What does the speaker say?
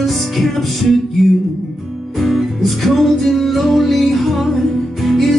Has captured you. This cold and lonely heart is.